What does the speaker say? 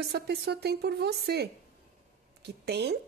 Essa pessoa tem por você. Que tem